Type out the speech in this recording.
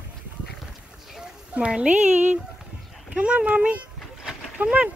Marlene, come on, mommy. Come on.